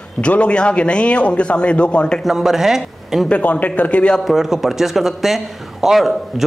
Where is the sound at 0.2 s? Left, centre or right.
Centre.